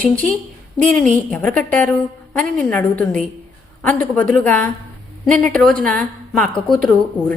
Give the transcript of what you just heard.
దీనిని ఎవరు కట్టారు అని నిన్ను అడుగుతుంది. అందుకు బదులుగా నిన్నటి రోజున మా అక్క కూతురు ఊరి